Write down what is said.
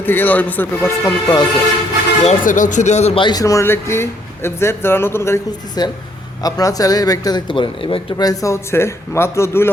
থেকে 10 বছরের papers complete করা আছে। ভিউয়ার্স, এটা হচ্ছে 2022-এর মডেল একটি এফজেড। যারা নতুন গাড়ি খুঁজতেছেন, আপনারা চাইলে এই বাইকটা দেখতে পারেন। এই বাইকটার প্রাইস হচ্ছে মাত্র 2।